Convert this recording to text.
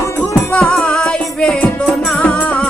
শুধু পাই বেদনা।